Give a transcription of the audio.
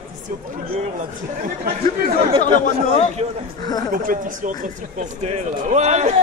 Du Charleroi Nord. Compétition entre supporters là. Ouais.